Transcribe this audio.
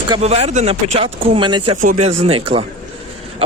В Кабо-Верде на початку у мене ця фобія зникла. А